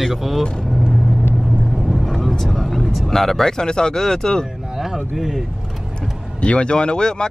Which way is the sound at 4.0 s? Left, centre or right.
Centre.